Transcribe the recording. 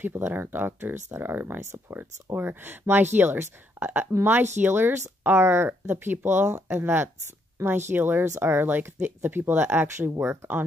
People that aren't doctors that are my supports or my healers. My healers are the people, and that's my healers are like the people that actually work on